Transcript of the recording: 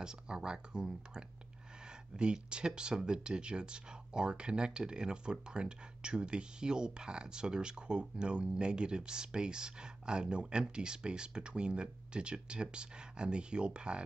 A raccoon print. The tips of the digits are connected in a footprint to the heel pad, so there's, quote, no negative space, no empty space between the digit tips and the heel pad.